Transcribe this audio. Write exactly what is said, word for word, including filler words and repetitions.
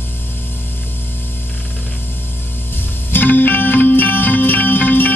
(no speech)